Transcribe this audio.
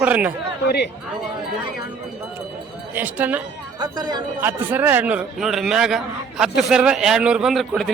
ಕೊಡ್ರಣ್ಣ. ಎಷ್ಟಣ್ಣ? 10,200. ನೋಡ್ರಿ, ಮ್ಯಾಗ 10,200 ಬಂದ್ರೆ ಕೊಡ್ತೀನಿ.